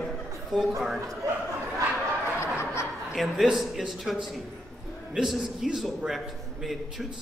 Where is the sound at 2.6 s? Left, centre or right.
Left.